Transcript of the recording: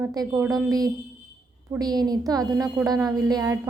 ಮತ್ತು ಗೋಡಂಬಿ ಪುಡಿ ಏನಿತ್ತು ಅದನ್ನು ಕೂಡ ನಾವಿಲ್ಲಿ ಆ್ಯಡ್.